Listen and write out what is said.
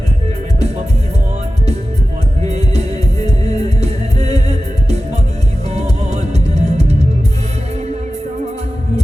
จะเป็นเพิ่นบ่มีหอนหอนเพ บ่มีหอน แสนซ้อน